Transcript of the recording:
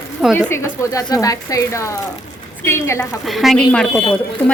ಸಿಗಿಸ್ಬೋದು ಅಥವಾ back side ಸ್ಕ್ರೀನ್ಗೆಲ್ಲ ಹಾಕೋಬಹುದು. Hanging ಮಾಡ್ಕೋಬೋದು. ತುಂಬ.